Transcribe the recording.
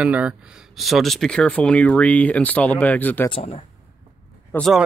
In there. So just be careful when you reinstall the bags that that's on there. So.